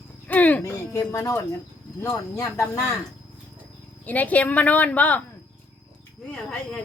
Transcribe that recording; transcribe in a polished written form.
แม่เข้มมานอนกันนอนยามดำหน้า อีนายเข็มมานอนบ่ นี่ไผ